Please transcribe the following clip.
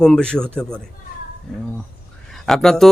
কম বেশি হতে পারে। আপনার তো।